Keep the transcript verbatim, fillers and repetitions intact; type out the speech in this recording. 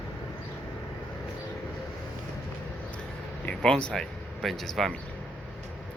Niech bonsai będzie z wami.